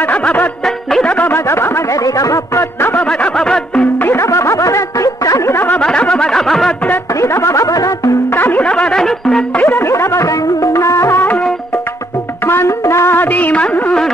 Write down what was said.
மன்னாதி.